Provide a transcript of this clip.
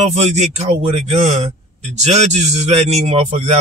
Motherfuckers get caught with a gun. The judges is letting these motherfuckers out.